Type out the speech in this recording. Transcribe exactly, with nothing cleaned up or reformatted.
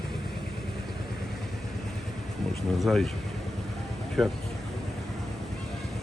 Można zajrzeć. Kwiatki.